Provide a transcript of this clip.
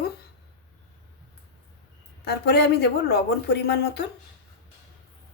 তারপরে আমি দেব লবণ পরিমাণ মতন।